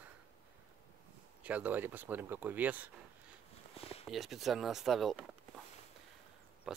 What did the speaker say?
Сейчас давайте посмотрим, какой вес. Я специально оставил.